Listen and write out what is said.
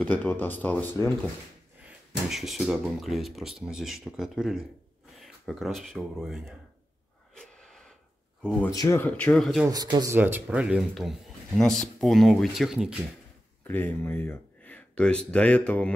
Вот это вот осталась лента. Мы еще сюда будем клеить. Просто мы здесь штукатурили. Как раз все вровень. Вот, что я хотел сказать про ленту. У нас по новой технике клеим мы ее. То есть до этого мы